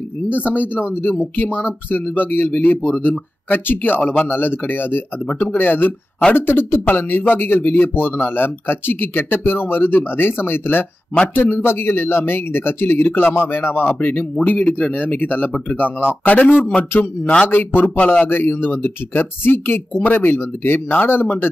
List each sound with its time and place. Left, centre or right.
0.3 s speech: left
4.0 s speech: left
4.3 s speech: left
15.0 s speech: left
16.9 s speech: left
17.9 s speech: left
18.2 s speech: left